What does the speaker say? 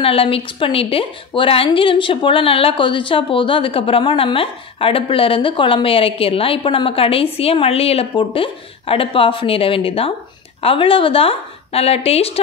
நல்லா மிக்ஸ் பண்ணிவிட்டு ஒரு 5 நிமிஷம் போல் நல்லா கொதிச்சா போதும். அதுக்கப்புறமா நம்ம அடுப்புலேருந்து குழம்பை இறக்கிடலாம். இப்போ நம்ம கடைசியாக மல்லி இலை போட்டு அடுப்பு ஆஃப் பண்ணிட வேண்டியதான். அவ்வளவுதான், நல்லா டேஸ்ட்.